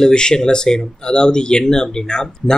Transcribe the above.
விஷயங்களை செய்யணும். அதாவது என்ன அப்படின்னா,